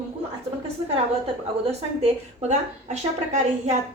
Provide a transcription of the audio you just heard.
कुंकुम आचमन कसं करावं तर अगोदर सांगते. बघा, अशा प्रकारे ह्या.